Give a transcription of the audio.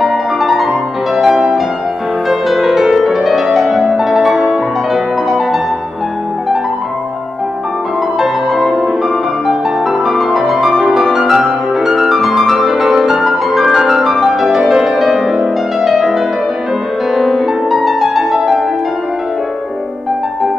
(no speech)